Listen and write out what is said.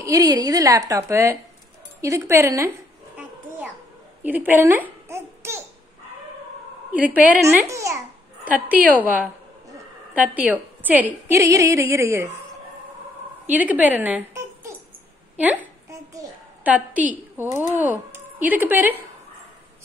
இரு இரு, இது லேப்டாப்பு. இதுக்கு பேர் என்ன? இதுக்கு பேர் என்ன? இதுக்கு பேர் என்ன? தத்தியோவா? தத்தியோ. சரி, இரு இரு இரு இரு இரு. இதுக்கு பேர் என்ன? தத்தி. ஓ, இதுக்கு பேரு?